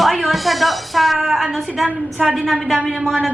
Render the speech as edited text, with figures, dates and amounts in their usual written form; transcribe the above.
So, ayun, sa dinami-dami ng mga